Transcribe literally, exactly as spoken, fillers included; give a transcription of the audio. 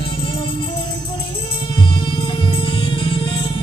Lembur kuring.